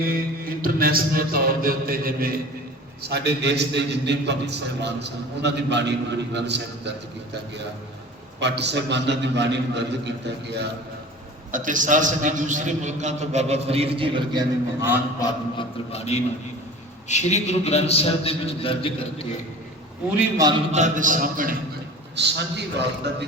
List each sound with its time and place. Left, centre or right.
0.0 s a man's voice: right
8.4 s a man's voice: right
11.5 s a man's voice: right; by 15.0 s centre
15.2 s a man's voice: left
20.1 s a man's voice: centre
20.7 s a man's voice: right
22.1 s a man's voice: right